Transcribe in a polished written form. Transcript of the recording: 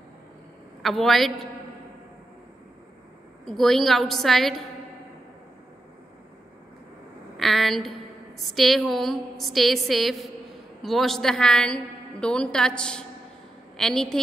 Avoid going outside and stay home, stay safe, wash the hand, don't touch anything.